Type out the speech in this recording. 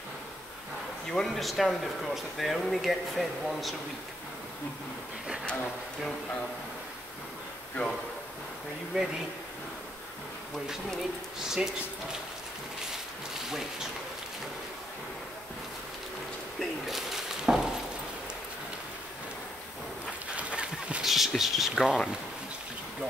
You understand, of course, that they only get fed once a week. Hang on. Don't you? Hang on. Go. Are you ready? Wait a minute. Sit. Wait. There you go. It's just gone. It's just gone.